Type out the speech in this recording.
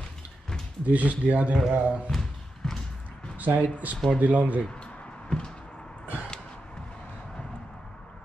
This is the other side is for the laundry.